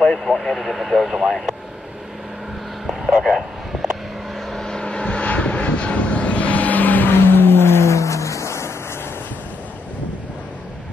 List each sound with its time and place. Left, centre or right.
0.0 s speech: centre
0.3 s speech: centre
2.9 s a sound: centre
4.5 s vehicle: centre; by 8.7 s left